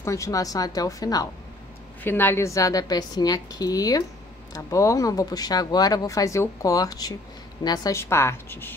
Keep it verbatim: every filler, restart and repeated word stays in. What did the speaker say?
Continuação até o final. Finalizada a pecinha aqui, tá bom? Não vou puxar agora, vou fazer o corte nessas partes.